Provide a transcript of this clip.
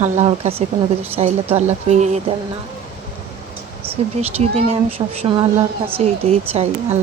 আল্লাহর কাছে কোনো কিছু চাইলে তো আল্লাহ ফিরিয়ে দেন না। সে বৃষ্টির দিনে আমি সবসময় আল্লাহর কাছে এটাই চাই।